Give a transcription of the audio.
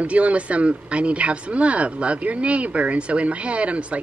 I'm dealing with some, I need to have some love, love your neighbor. And so in my head, I'm just like,